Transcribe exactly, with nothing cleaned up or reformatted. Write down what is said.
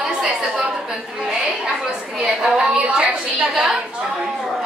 Asta este tortul pentru ei. Acolo scrie tata Mircea și Ică.